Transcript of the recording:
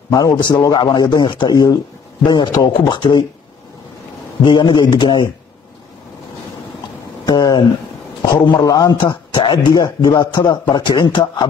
Maalin walba sida looga cabanayo danyarta iyo danyarta oo ku baktiday deegaanadii ay deganaayeen, horumar la-aanta, tacadiga, dhibaatada, barakicinta.